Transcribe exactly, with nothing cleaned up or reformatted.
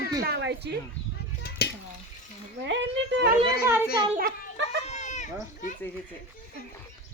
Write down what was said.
लावायची. नीट आलं, भारी काढला. हीच आहे, हीच आहे.